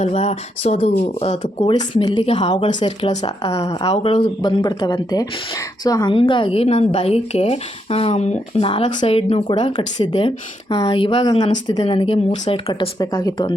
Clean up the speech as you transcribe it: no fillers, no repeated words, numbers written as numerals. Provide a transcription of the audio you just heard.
ಅಲ್ವಾ? ಸೊ ಅದು ಅದು ಕೋಳಿ ಸ್ಮೆಲ್ಲಿಗೆ ಹಾವುಗಳು ಸೇರ್ಕೊಳ್ಳೋ ಹಾವುಗಳು ಬಂದುಬಿಡ್ತವಂತೆ. ಸೊ ಹಾಗಾಗಿ ನಾನು ಬೈಕೆ ನಾಲ್ಕು ಸೈಡ್ನೂ ಕೂಡ ಕಟ್ಟಿಸಿದ್ದೆ. ಇವಾಗ ಹಂಗೆ ಅನ್ನಿಸ್ತಿದೆ ನನಗೆ, ಮೂರು ಸೈಡ್ ಕಟ್ಟಿಸ್ಬೇಕಾಗಿತ್ತು ಅಂತ.